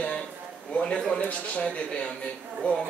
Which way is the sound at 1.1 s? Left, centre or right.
Left.